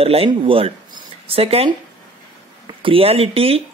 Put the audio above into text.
Underline word. Second, cruelty.